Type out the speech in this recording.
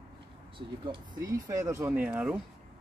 So you've got 3 feathers on the arrow.